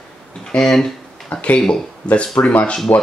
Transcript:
and a cable. That's pretty much what